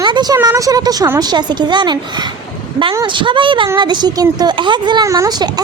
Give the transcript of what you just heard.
বাংলাদেশের মানুষের একটা সমস্যা আছে কি জানেন? সবাই বাংলাদেশি, কিন্তু এক জেলার মানুষ।